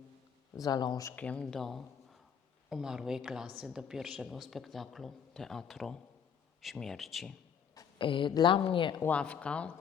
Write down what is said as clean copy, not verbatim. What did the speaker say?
Zalążkiem do umarłej klasy, do pierwszego spektaklu Teatru Śmierci. Dla mnie ławka.